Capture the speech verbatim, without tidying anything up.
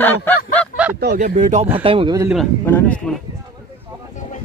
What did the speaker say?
कितना हो गया बेटा, बहुत टाइम हो गया, जल्दी बना बनाना उसको बना।